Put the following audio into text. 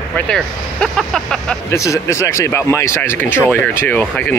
Right there. This is actually about my size of controller here too.